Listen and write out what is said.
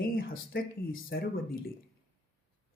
हस्तकी सर्व दिले.